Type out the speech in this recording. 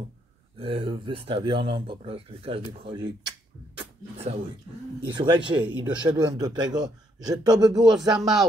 wystawioną po prostu i każdy wchodzi i całuje. I słuchajcie, i doszedłem do tego, że to by było za mało.